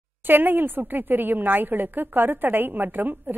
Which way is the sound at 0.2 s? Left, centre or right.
Right.